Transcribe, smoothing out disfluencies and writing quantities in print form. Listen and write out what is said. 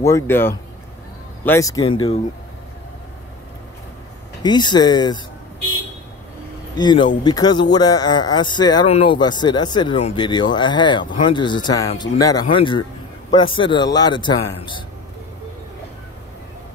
Worked there, light-skinned dude. He says, you know, because of what I said, I don't know if I said it on video. I have hundreds of times, not 100, but I said it a lot of times.